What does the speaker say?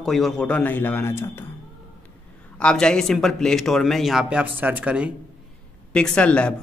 कोई और फोटो नहीं लगाना चाहता। आप जाइए simple play store में, यहाँ पे आप सर्च करें पिक्सल लैब।